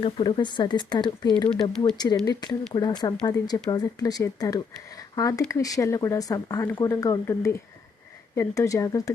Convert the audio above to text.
పురోగతి సాధిస్తారు. పేరు, డబ్బు వచ్చి రెండింటిలోనూ కూడా సంపాదించే ప్రాజెక్టులో చేస్తారు. ఆర్థిక విషయాల్లో కూడా అనుకూలంగా ఉంటుంది. ఎంతో జాగ్రత్తగా.